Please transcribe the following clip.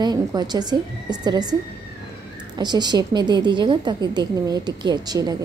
इनको अच्छे से इस तरह से अच्छे शेप में दे दीजिएगा ताकि देखने में ये टिक्की अच्छी लगे।